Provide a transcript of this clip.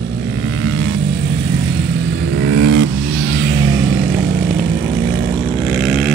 (no speech)